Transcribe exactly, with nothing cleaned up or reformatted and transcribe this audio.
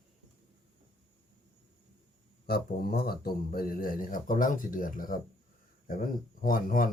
ครับผมเราก็ต้มไปเรื่อยๆนี่ครับกำลังสิเดือดแล้วครับ แต่มันฮ้อนฮ้อน